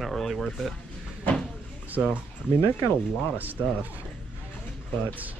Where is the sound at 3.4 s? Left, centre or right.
Right.